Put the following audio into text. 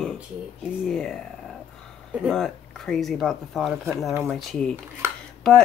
Cheek. Yeah. I'm not crazy about the thought of putting that on my cheek. But